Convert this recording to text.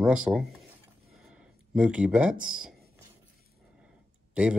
Russell, Mookie Betts, David.